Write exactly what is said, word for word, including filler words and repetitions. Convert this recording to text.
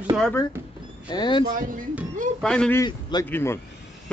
Harbor. And finally, finally, light green one.